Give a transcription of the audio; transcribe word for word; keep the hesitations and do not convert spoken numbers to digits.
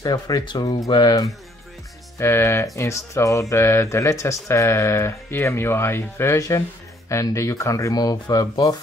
Feel free to um, uh, install the, the latest uh, E M U I version, and you can remove uh, both.